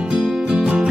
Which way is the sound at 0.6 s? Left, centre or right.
Right.